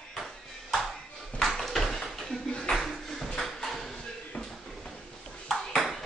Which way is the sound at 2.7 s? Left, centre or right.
Centre.